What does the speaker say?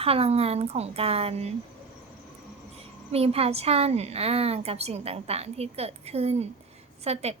พลังงานของการ มี passion กับสิ่งต่างๆที่เกิดขึ้น step.